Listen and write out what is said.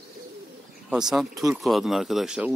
Hasan Turko adına arkadaşlar.